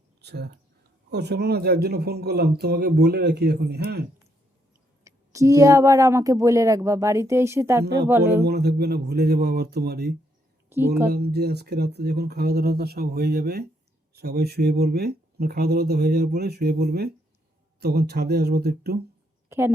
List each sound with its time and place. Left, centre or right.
0.2 s speech: right
5.0 s speech: centre
8.4 s speech: right
10.7 s speech: centre
11.1 s speech: right
19.5 s a woman's voice: centre